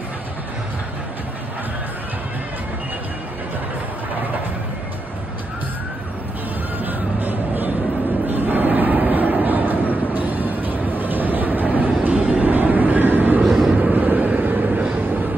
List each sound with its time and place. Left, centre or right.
6.8 s music: right
8.3 s vehicle: right
13.4 s vehicle: centre
13.9 s vehicle: right